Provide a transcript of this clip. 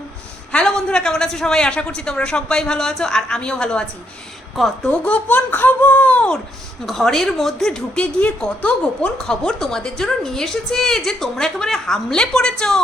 Hello বন্ধুরা, কেমন আছো সবাই? আশা করছি তোমরা সবাই ভালো আছো আর আমিও ভালো আছি। কত গোপন খবর ঘরের মধ্যে ঢুকে গিয়ে কত গোপন খবর তোমাদের জন্য নিয়ে এসেছে যে তোমরা একেবারে হামলে পড়েছো।